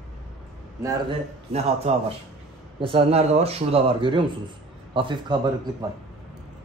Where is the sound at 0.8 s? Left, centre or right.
Centre.